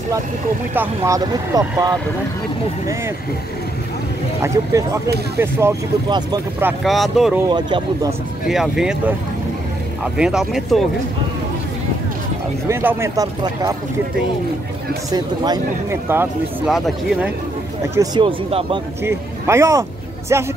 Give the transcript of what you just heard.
Esse lado ficou muito arrumado, muito topado, né? Muito movimento. Aqui o pessoal, acredito que o pessoal que botou as bancas pra cá adorou aqui a mudança, porque a venda aumentou, viu? As vendas aumentaram pra cá porque tem um centro mais movimentado nesse lado aqui, né? Aqui o senhorzinho da banca aqui. Mas ó, você acha